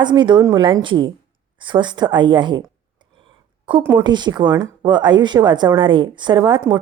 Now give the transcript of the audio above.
आज मी दोन मुलांची स्वस्थ आई आहे. खूप मोठी शिकवण व आयुष्य वाचवणारे सर्वात मोठे.